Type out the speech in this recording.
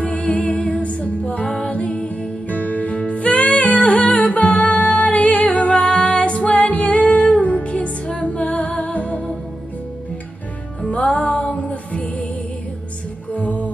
Fields of barley, feel her body rise when you kiss her mouth among the fields of gold.